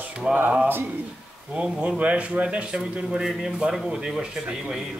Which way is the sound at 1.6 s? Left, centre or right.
Centre.